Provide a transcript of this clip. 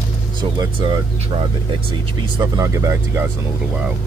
So let's try the XHP stuff, and I'll get back to you guys in a little while.